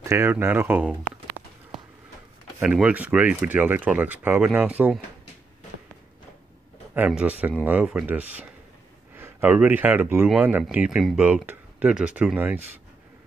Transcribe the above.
Tear, not a hold. And it works great with the Electrolux PowerNozzle. I'm just in love with this. I already had a blue one. I'm keeping both. They're just too nice.